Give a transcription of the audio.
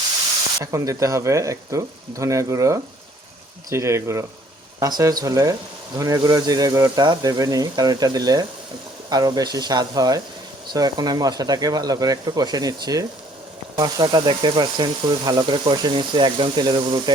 এখন দিতে হবে একটু ধনে গুঁড়ো, জিরে গুঁড়ো। মাছের ঝোলে ধনে গুঁড়ো, জিরে গুঁড়োটা দেবেনই, কারণ এটা দিলে আরও বেশি স্বাদ হয়। সো এখন আমি মশলাটাকে ভালো করে একটু কষে নিচ্ছি। মশলাটা দেখতে পাচ্ছেন খুবই ভালো করে কষে নিচ্ছি, একদম তেলের উপর উঠে।